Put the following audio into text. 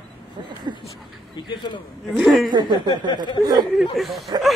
पीछे चलो।